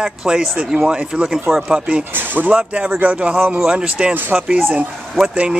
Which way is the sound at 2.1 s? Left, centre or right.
Right.